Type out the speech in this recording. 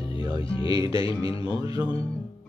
Jag ger dig min morgon.